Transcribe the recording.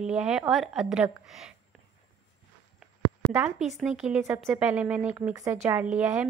लिया है और अदरक। दाल पीसने के लिए सबसे पहले मैंने एक मिक्सर जार लिया है।